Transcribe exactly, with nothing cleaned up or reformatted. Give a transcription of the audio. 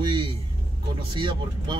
Muy conocida por, bueno,